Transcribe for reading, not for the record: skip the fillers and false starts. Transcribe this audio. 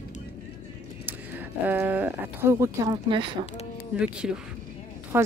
À 3,49 € le kilo. 3